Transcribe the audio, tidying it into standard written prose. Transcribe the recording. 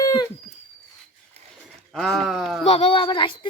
বাবা আবার আসতে।